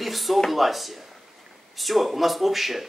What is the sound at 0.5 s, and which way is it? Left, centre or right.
A man's voice, centre.